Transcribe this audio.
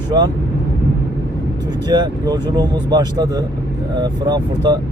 Şu an Türkiye yolculuğumuz başladı. Frankfurt'a.